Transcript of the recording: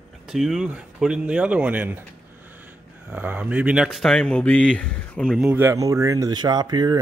to putting the other one in. Maybe next time will be when we move that motor into the shop here.